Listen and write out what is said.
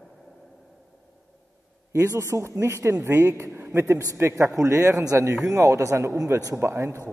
Jesus sucht nicht den Weg, mit dem Spektakulären seine Jünger oder seine Umwelt zu beeindrucken.